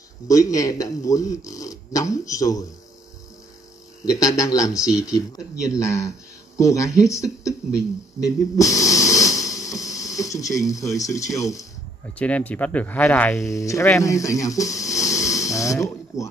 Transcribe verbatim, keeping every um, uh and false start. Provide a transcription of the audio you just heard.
Mới nghe đã muốn nóng rồi. Người ta đang làm gì thì tất nhiên là cô gái hết sức tức mình nên mới buộc. Chương trình Thời sự chiều. Ở trên em chỉ bắt được hai đài ép em. Tại nhà quốc Đấy. Đội của.